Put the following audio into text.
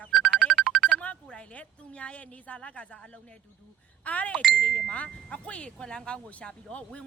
ဖြစ်ပါတယ်။ကျမကိုယ်တိုင်လည်းသူများရဲ့နေစာလကာစားအလုံးနဲ့အတူတူအားတဲ့အချိန်လေးတွေမှာအခွင့်အရေးခွက်လန်းကောင်းကိုရှာပြီးတော့ဝင်